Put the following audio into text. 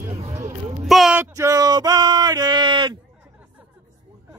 Fuck Joe Biden!